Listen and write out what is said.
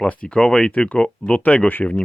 plastikowe i tylko do tego się w nim